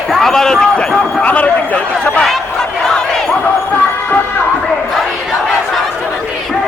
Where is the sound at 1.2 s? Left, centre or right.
Left.